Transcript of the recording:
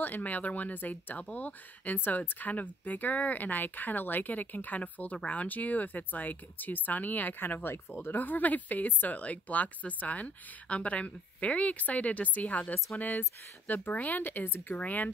And my other one is a double, and so it's kind of bigger, and I kind of like it. It can kind of fold around you if it's like too sunny. I kind of like fold it over my face so it like blocks the sun. But I'm very excited to see how this one is. The brand is Grand.